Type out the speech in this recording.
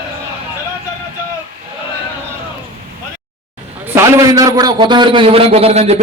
Solve అయిన కూడా కొత్త నోటిఫికేషన్ ఇవ్వడం కుదరదని చెప్పి.